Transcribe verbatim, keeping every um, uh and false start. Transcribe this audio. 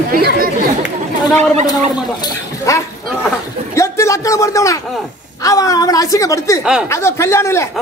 நான் வர மாட்டேன், நான் வர மாட்டேன். எட்டு லட்சணம் பொருந்தவனா அவன் அவனை அசிங்கப்படுத்தி அதோ கல்யாணம் இல்ல.